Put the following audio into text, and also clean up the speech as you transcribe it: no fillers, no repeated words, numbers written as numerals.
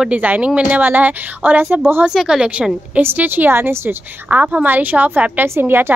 Designing मिलने वाला है और ऐसे बहुत से कलेक्शन स्टिच या अनस्टिच आप हमारी शॉप फैबटेक्स इंडिया।